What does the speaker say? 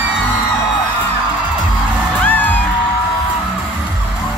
(no speech)